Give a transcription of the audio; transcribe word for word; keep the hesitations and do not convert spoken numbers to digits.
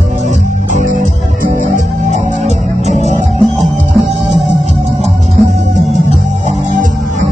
(no speech)